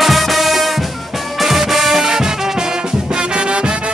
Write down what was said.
(no speech)